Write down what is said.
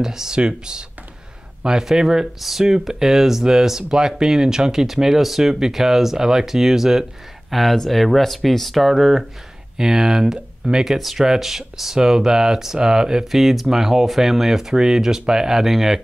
Soups. My favorite soup is this black bean and chunky tomato soup because I like to use it as a recipe starter and make it stretch so that it feeds my whole family of three just by adding a